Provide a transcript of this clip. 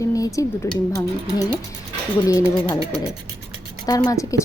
নিয়েছি, দুটো ডিম ভেঙে গুলিয়ে নেব ভালো করে। তার মাঝে কিছু।